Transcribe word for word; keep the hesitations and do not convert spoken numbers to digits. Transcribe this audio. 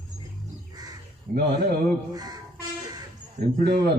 ఇంకా ఎంపీడీఓ గారు.